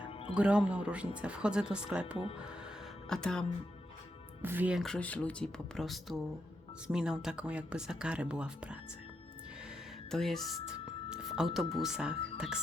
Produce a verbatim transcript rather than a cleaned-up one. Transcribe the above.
Ogromną różnicę. Wchodzę do sklepu, a tam większość ludzi po prostu z miną taką, jakby za karę była w pracy. To jest w autobusach tak.